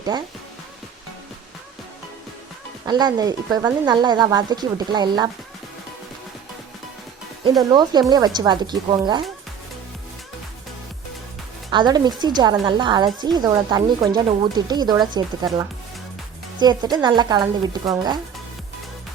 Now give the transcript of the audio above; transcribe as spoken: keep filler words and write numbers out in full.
நல்லா இந்த இப்போ வந்து நல்லா எல்லாம் வதக்கி விட்டுக்கலாம். எல்லாம் இந்த லோ ஃப்ளேம்லேயே வச்சு வதக்கிக்கோங்க. அதோட மிக்சி ஜாரை நல்லா அலசி இதோட தண்ணி கொஞ்சம் ஊற்றிட்டு இதோட சேர்த்துக்கலாம். சேர்த்துட்டு நல்லா கலந்து விட்டுக்கோங்க.